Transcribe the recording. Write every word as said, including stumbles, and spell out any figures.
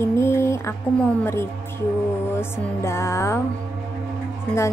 Ini aku mau mereview sendal. Sendal.